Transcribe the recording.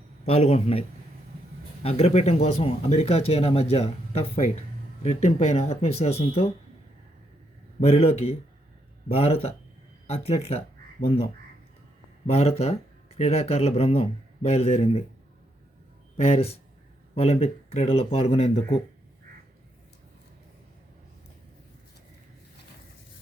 పాల్గొంటున్నాయి. అగ్రపీఠం కోసం America, China మధ్య tough fight. రెట్టింపైన ఆత్మవిశ్వాసంతో బరిలోకి భారత అథ్లెట్ల బృందం. భారత క్రీడాకారుల బృందం బయలుదేరింది ప్యారిస్ ఒలింపిక్ క్రీడల్లో పాల్గొనేందుకు.